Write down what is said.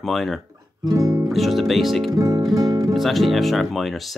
Minor. It's just a basic, it's actually F sharp minor.